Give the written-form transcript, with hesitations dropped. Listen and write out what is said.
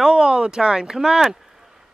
All the time. Come on.